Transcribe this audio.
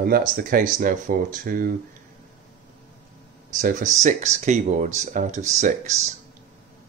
And that's the case now for 2, so for 6 keyboards out of 6.